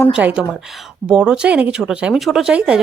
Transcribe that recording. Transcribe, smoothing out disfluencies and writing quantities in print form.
চাই তোমার, বড় চাই নাকি ছোট চাই? আমি ছোট চাই, তাই।